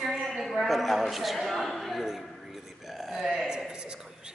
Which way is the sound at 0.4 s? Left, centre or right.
Centre.